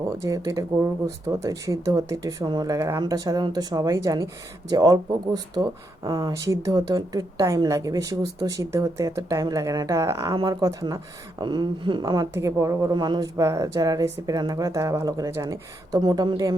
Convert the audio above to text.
যেহেতু এটা গরুর গোস্ত, তো সিদ্ধ হতে একটু সময় লাগে। আর আমরা সাধারণত সবাই জানি যে অল্প গোস্ত সিদ্ধ হতে একটু টাইম লাগে, বেশি গোস্ত সিদ্ধ হতে এত টাইম লাগে না। এটা আমার কথা না, আমার থেকে বড় বড় মানুষ বা যারা রেসিপি রান্না করে তারা ভালো করে জানে। তো মোটামুটি আমি